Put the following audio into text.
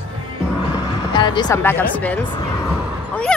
Gotta do some backup spins. Oh yeah.